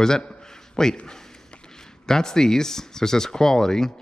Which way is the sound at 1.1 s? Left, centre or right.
Centre.